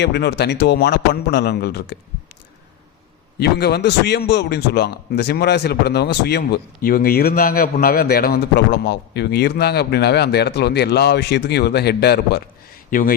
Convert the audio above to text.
அப்படின்னு ஒரு தனித்துவமான பண்பு நலன்கள் இருக்குது. இவங்க வந்து சுயம்பு அப்படின்னு சொல்லுவாங்க. இந்த சிம்மராசியில் பிறந்தவங்க சுயம்பு. இவங்க இருந்தாங்க அப்படின்னாவே அந்த இடம் வந்து பிரபலமாகும். இவங்க இருந்தாங்க அப்படின்னாவே அந்த இடத்துல வந்து எல்லா விஷயத்துக்கும் இவர் தான் ஹெட்டாக இருப்பார். இவங்க